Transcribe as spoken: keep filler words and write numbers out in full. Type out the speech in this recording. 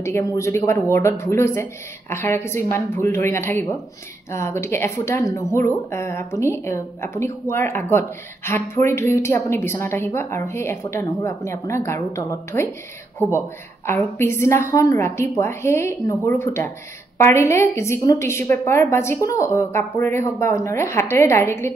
গতিকে মোৰ যদি ক'ৰবাত ৱৰ্ডত ভুল হৈছে, আশা ৰাখিছোঁ ইমান ভুল ধৰি নাথাকিব। গতিকে এফুটা নহৰু আপুনি আপুনি শোৱাৰ আগত হাত ভৰি ধুই উঠি আপুনি বিচনাত আহিব আৰু সেই এফুটা নহৰু আপুনি আপোনাৰ গাৰুৰ তলত থৈ শুব। আৰু পিছদিনাখন ৰাতিপুৱা সেই নহৰু ফুটা পাৰিলে যিকোনো টিচু পেপাৰ বা যিকোনো কাপোৰেৰে হওক বা অন্যৰে হাতেৰে ডাইৰেক্টলি।